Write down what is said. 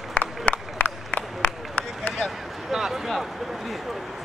15.